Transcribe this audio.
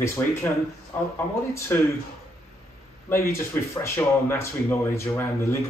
This week, and I wanted to maybe just refresh our anatomy knowledge around the